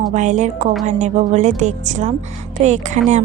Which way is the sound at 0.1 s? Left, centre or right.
Right.